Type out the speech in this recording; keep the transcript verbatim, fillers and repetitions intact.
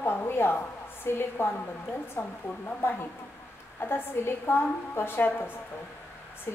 पाहूया सिलिकॉनबद्दल संपूर्ण माहिती. आता सिलिकॉन कशात असतं?